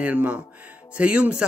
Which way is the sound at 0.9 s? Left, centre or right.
Centre.